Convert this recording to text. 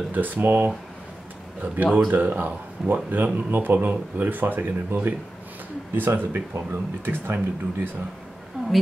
The small below the what, no problem, very fast I can remove it. This one is a big problem. It takes time to do this.